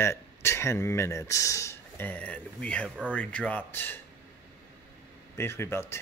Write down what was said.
At 10 minutes, and we have already dropped basically about